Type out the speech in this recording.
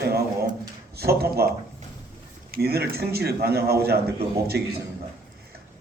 하고 소통과 민의를 충실히 반영하고자 하는 그 목적이 있습니다.